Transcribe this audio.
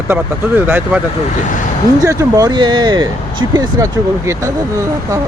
맞다 맞다 저쪽에 나이트 바자 저쪽이. 이제 좀 머리에 GPS가 조금 이렇게 따다다다다.